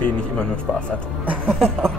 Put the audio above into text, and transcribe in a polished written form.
Nicht immer nur Spaß hat.